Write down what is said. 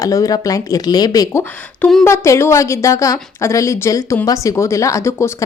Aloe vera plant ಇರಲೇಬೇಕು. ತುಂಬ ತೆಳುವಾಗಿದ್ದಾಗ ಅದರಲ್ಲಿ ಜೆಲ್ ತುಂಬ ಸಿಗೋದಿಲ್ಲ, ಅದಕ್ಕೋಸ್ಕರ.